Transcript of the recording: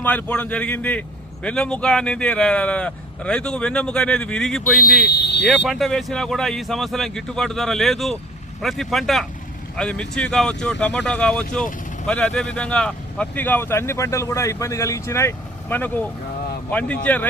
మారిపోవడం జరిగింది. వెన్నెముక అనేది రైతుకు వెన్నెముక అనేది విరిగిపోయింది. ఏ పంట వేసినా కూడా ఈ సంవత్సరం గిట్టుబాటు ధర లేదు. ప్రతి పంట, అది మిర్చి కావచ్చు, టమాటో కావచ్చు, మరి అదేవిధంగా పత్తి కావచ్చు, అన్ని పంటలు కూడా ఇబ్బంది కలిగించినాయి. మనకు పండించే.